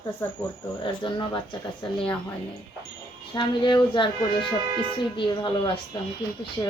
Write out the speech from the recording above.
অত্যাচার করতো, এর জন্য বাচ্চা কাচ্চা নেওয়া হয়নি। স্বামীরেও যার করে সব কিছুই দিয়ে ভালোবাসতাম, কিন্তু সে।